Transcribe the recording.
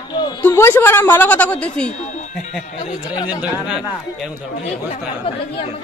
তুমি বসে পড়ো, আমি ভালো কথা করতেছি।